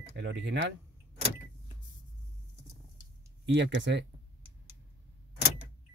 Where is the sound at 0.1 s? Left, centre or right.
Right.